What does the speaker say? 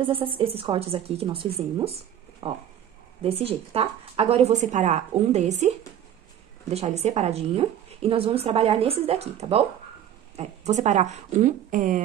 Esses cortes aqui que nós fizemos, ó, desse jeito, tá? Agora, eu vou separar um desse, deixar ele separadinho, e nós vamos trabalhar nesses daqui, tá bom? Vou separar um.